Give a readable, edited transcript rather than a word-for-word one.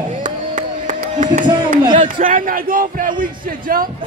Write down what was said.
What's the time left? Yo, try not going for that weak shit, Jump.